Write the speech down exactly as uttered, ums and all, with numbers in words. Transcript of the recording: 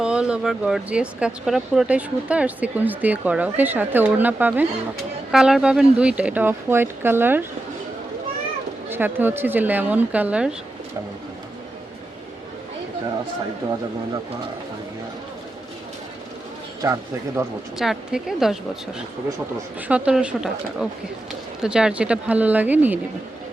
All over gorgeous কাজ করা, পুরোটাই সুতা আর সিকোয়েন্স দিয়ে করা। ওকে, সাথে ওড়না পাবেন, কালার পাবেন দুইটা, এটা off white colour, সাথে হচ্ছে যে lemon colour. Lemon colour. এটা সাইজ দেওয়া যাবে হলো আপনার আপনার গিয়া চার থেকে দশ বছর। চার থেকে দশ বছর। হবে সতেরোশো। সতেরোশো টাকা। ওকে, তো যার যেটা ভালো লাগে নিয়ে নেবেন।